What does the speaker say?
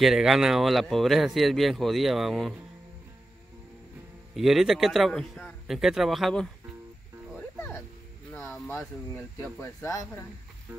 Quiere gana, oh, la pobreza sí es bien jodida, vamos. ¿Y ahorita en qué trabajamos? Ahorita nada más en el tiempo de zafra.